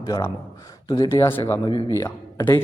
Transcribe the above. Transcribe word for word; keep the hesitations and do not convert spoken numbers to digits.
ပြောတာမဟုတ်သူဒီတရားစကမပြပြအောင်အဋိ။